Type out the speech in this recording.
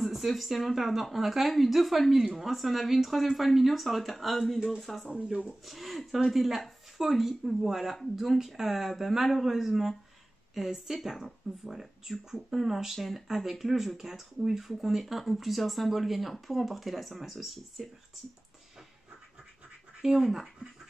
C'est officiellement perdant. On a quand même eu deux fois le million, hein. Si on avait une troisième fois le million, ça aurait été 1 500 000 euros. Ça aurait été la folie. Voilà. Donc, malheureusement, c'est perdant. Voilà. Du coup, on enchaîne avec le jeu 4 où il faut qu'on ait un ou plusieurs symboles gagnants pour remporter la somme associée. C'est parti. Et on a